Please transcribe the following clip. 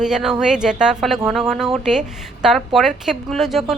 যেন হয়ে যায়, তার ফলে ঘন ঘন ওঠে। তার পরের ক্ষেপগুলো যখন।